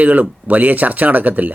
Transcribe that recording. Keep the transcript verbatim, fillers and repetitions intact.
കളും വലിയ ചർച്ച നടക്കത്തില്ല.